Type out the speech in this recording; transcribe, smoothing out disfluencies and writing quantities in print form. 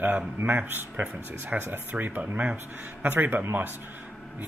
Mouse preferences has a 3-button mouse. Now 3-button mouse, you